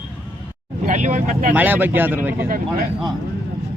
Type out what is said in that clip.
ಈಗ ಅಲ್ಲಿ ಹೋಗಿ ಮತ್ತೆ ಮಳೆ ಬಗ್ಗೆ, ಅದ್ರ ಬಗ್ಗೆ. ಮಳೆ, ಹಾಂ.